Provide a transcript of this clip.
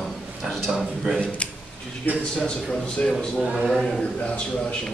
I just tell them keep ready. Did you get the sense that Trezise was a little wary of your pass rush?